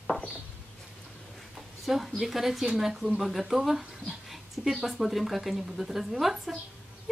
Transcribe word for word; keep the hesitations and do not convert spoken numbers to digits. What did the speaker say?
Все, декоративная клумба готова. Теперь посмотрим, как они будут развиваться.